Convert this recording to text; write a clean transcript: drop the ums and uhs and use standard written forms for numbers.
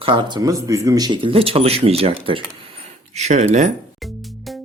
Kartımız düzgün bir şekilde çalışmayacaktır. Şöyle.